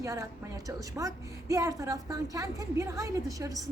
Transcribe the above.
Yaratmaya çalışmak, diğer taraftan kentin bir hayli dışarısında.